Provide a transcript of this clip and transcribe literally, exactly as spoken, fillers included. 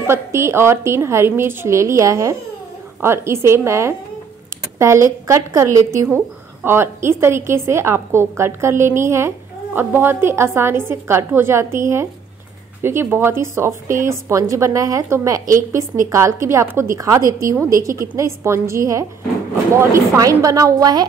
पत्ती और तीन हरी मिर्च ले लिया है और इसे मैं पहले कट कर लेती हूँ। और इस तरीके से आपको कट कर लेनी है और बहुत ही आसानी से कट हो जाती है क्योंकि बहुत ही सॉफ्ट स्पॉन्जी बना है। तो मैं एक पीस निकाल के भी आपको दिखा देती हूँ। देखिए कितना स्पॉन्जी है और बहुत ही फाइन बना हुआ है।